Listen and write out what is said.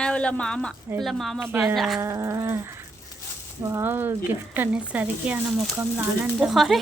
వాళ్ళ మామ బాధ. వావ్, గిఫ్ట్ అనేసరికి ఆయన ముఖంలో ఆనందం.